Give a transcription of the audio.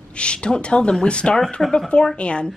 Shh, don't tell them. We starved her beforehand.